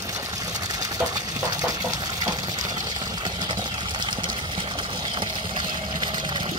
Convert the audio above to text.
(no speech)